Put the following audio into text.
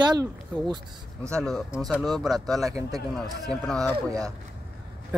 Que gustes. Un saludo para toda la gente que siempre nos ha apoyado.